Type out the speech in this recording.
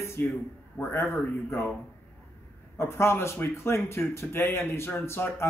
With you wherever you go. A promise we cling to today in these